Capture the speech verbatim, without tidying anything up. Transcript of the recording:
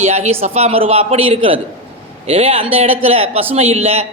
ஆகி Safa Marwa அப்படி இருக்கிறது. எனவே அந்த இடத்துல பசுமை இல்லை.